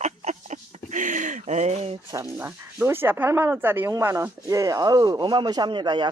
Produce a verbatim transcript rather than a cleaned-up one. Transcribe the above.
에이 참나. 로시아 팔만 원짜리 육만 원. 예, 어우 어마무시합니다. 야.